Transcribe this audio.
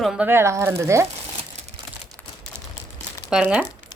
ரொம்பவே அழகாக இருந்தது பாருங்கள்.